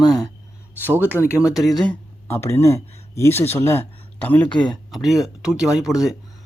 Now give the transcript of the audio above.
சோகத்தில் நிற்கிற மாதிரி தெரியுது அப்படின்னு ஈசை சொல்ல தமிழுக்கு அப்படியே தூக்கி வாரி போடுது.